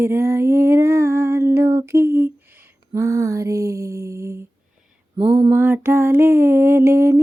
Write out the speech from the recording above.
ఏరాల్లోకి మారే మోమాటాలే లేని.